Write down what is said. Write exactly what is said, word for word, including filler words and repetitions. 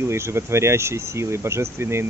Животворящей силой, божественной.